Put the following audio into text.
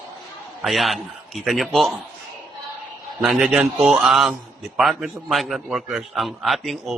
Ayan, kita niyo po. Nandiyan dyan po ang Department of Migrant Workers, ang ating